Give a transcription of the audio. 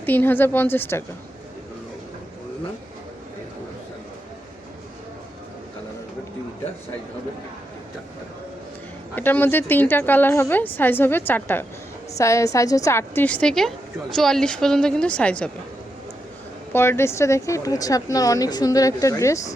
3050 টাকা। ওড়না, এই হলো সালোয়ার। কালার আসবে তিনটা, সাইজ হবে চারটা। এটার মধ্যে তিনটা কালার হবে, সাইজ হবে চারটা। সাইজ হচ্ছে 38 থেকে 44 পর্যন্ত কিন্তু সাইজ হবে। পরের ড্রেসটা দেখি, এটা হচ্ছে আপনার অনেক সুন্দর একটা ড্রেস।